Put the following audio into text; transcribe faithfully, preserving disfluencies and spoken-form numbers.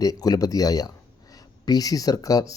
കുലപതിയായ P C സർക്കാർ.